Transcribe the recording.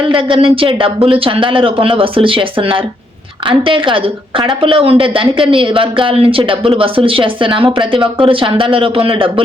దగ్గర నుంచే డబ్బులు చందాల రూపంలో వసూలు చేస్తున్నారు. అంతేకాదు, కడపలో ఉండే ధనిక వర్గాల నుంచి డబ్బులు వసూలు చేస్తున్నాము. ప్రతి ఒక్కరూ చందాల రూపంలో డబ్బులు.